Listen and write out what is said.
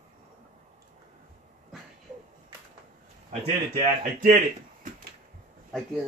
I did it, Dad. I did it. I can.